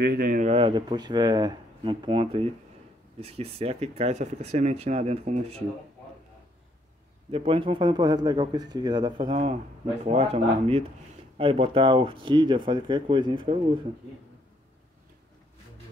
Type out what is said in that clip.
Verde ainda, galera. Depois tiver no ponto aí, isso que seca e cai, só fica sementinha lá dentro combustível. Depois a gente vai fazer um projeto legal com isso aqui, já dá pra fazer um pote, uma marmita. Aí botar orquídea, fazer qualquer coisinha, fica luxo.